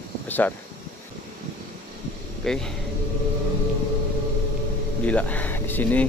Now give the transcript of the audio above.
Besar. Oke. Gila, di sini.